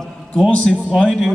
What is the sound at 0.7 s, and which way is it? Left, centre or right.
Speech, centre.